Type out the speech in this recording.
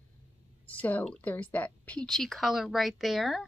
So there's that peachy color right there.